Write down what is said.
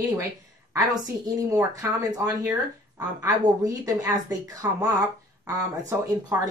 Anyway, I don't see any more comments on here. I will read them as they come up. So in parting.